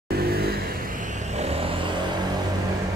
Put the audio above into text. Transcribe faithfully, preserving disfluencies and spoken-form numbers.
(no speech)